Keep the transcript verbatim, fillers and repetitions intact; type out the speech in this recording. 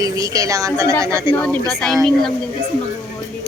Week, kailangan talaga Kasi dapat natin no, di ba, maumpisahan. Timing lang din kasi mag-holy.